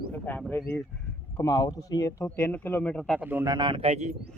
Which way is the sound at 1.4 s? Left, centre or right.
Left.